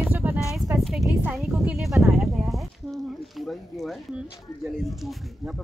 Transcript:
जो बनाया है स्पेसिफिकली सैनिकों के लिए बनाया गया है। ये पूरा ही जो है जलेबी चौक है यहाँ पे।